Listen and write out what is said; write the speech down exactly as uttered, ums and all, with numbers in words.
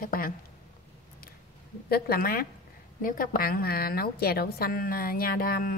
Các bạn, rất là mát. Nếu các bạn mà nấu chè đậu xanh nha đam.